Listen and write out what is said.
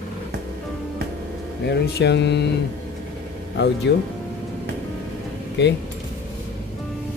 Meron siyang audio. Okay.